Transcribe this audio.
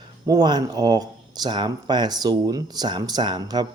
เมื่อวานออก 38033 ครับ